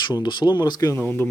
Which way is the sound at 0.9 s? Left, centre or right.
Left.